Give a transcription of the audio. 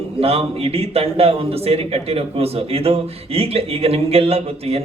ನಾವು ಇಡೀ ತಂಡ ಒಂದು ಸೇರಿ ಕಟ್ಟಿರೋ ಕೂಸು ಇದು. ಈಗಲೇ ಈಗ ನಿಮ್ಗೆಲ್ಲ ಗೊತ್ತು ಏನ್.